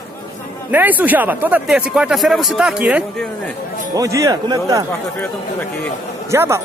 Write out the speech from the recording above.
Não é isso, Jaba? Toda terça e quarta-feira você tá aqui, né? Bom dia, né? Bom dia, como é que tá? Quarta-feira estamos por aqui. Jaba,